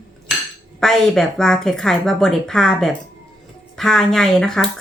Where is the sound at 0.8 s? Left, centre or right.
Centre.